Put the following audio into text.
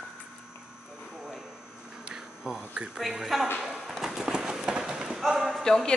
Good boy. Oh, good boy. Break, tunnel. Don't get.